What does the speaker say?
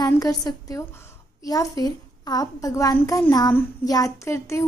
ध्यान कर सकते हो, या फिर आप भगवान का नाम याद करते।